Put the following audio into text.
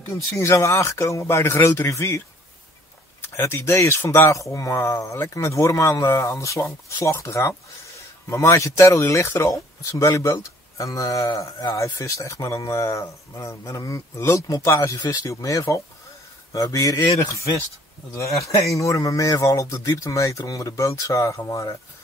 Je kunt zien zijn we aangekomen bij de grote rivier. Het idee is vandaag om lekker met wormen aan de slag te gaan. Mijn maatje Terrell die ligt er al, met zijn bellyboot. En ja, hij vist echt met een loodmontage vist hij op meerval. We hebben hier eerder gevist. Dat we echt een enorme meerval op de dieptemeter onder de boot zagen. Maar